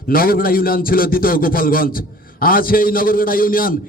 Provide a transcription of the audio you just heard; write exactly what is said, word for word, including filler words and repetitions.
Nagarkata union ছিল দ্বিতীয় গোপালগঞ্জ। আজ সেই নগরকাটা ইউনিয়ন।